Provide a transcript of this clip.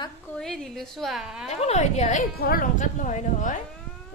কৈয়ে দিলো চোৱা। একো নহয় দিয়া, এই ঘৰ লংকাত নহয় নহয়।